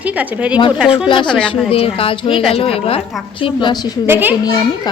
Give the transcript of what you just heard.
ঠিক আছে, very good. আমার 4+ শিশুদের কাজ হয়ে গেল, এবার 3+ শিশুদেরকে নিয়ে আমি।